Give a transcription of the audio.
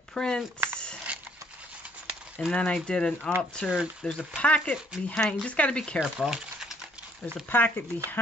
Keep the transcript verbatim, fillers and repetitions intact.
Print. And then I did an altered, there's a pocket behind, you just gotta be careful. There's a pocket behind.